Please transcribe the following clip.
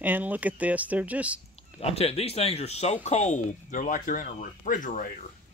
And look at this. They're just... I'm telling you, these things are so cold, they're like they're in a refrigerator.